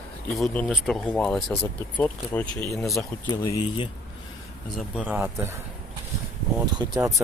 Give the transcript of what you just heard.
І, видно, не сторгувалися за 500, коротше, і не захотіли її забирати. От, хоча це.